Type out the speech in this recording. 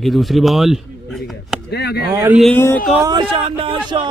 ये दूसरी बॉल और ये एक और शानदार शॉट।